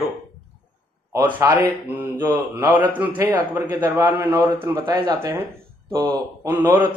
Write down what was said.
और सारे जो नवरत्न थे अकबर के दरबार में, नवरत्न बताए जाते हैं, तो उन नवरत्न।